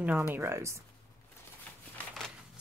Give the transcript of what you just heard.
Tsunami Rose.